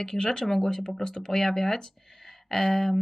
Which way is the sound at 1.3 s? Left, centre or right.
Centre.